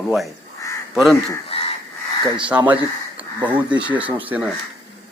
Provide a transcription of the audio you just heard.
आहे, परंतु काही सामाजिक बहुउद्देशीय संस्थेनं.